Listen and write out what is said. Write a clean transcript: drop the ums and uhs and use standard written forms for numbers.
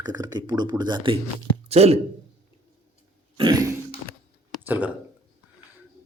करते, पुढं पुढं जाते. चल चल घरात.